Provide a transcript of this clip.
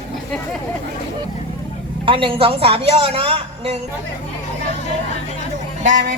หนึ่งสองสามย่อเนาะหนึ่ง ได้ไหม